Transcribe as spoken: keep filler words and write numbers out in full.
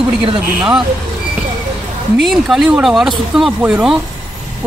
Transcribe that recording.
பிடிக்கிறது அப்படின்னா மீன் கழிவோட வாடை சுத்தமாக போயிடும்.